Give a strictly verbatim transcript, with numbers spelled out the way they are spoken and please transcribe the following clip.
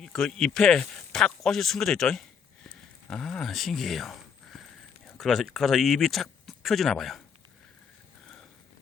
그 잎에 탁 꽃이 숨겨져 있죠. 아, 신기해요. 그래서 그래서 잎이 착 펴지나 봐요.